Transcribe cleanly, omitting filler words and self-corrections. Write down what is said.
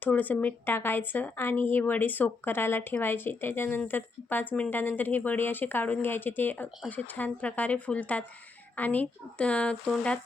थोडंसं मीठ टाकायचं आणि हे वडे सोक करायला ठेवायचे. त्याच्यानंतर 5 मिनटानंतर हे वडे असे काढून घ्यायचे. ते असे छान प्रकारे फुलतात आणि तोंडात.